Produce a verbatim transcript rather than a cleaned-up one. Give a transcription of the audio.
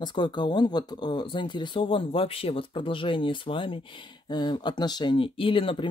Насколько он вот э, заинтересован вообще вот в продолжении с вами э, отношений. Или, например,